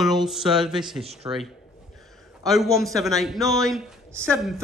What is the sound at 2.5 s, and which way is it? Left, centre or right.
Speech, centre.